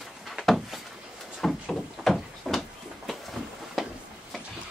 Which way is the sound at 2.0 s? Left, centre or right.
Centre.